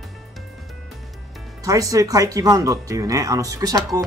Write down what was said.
耐水回帰バンドっていうね、縮尺を